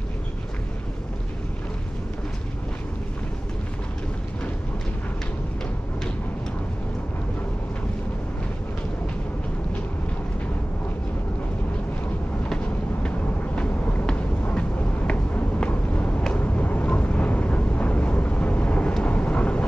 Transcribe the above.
(no speech)